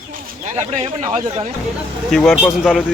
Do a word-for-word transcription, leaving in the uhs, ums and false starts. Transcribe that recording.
ती वरपासून चालू होती.